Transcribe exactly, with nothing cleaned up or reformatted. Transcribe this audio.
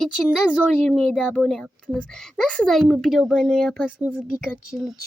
içinde zor yirmi yedi abone yaptınız. Nasıl dayımı bir abone yaparsınız birkaç yıl içinde?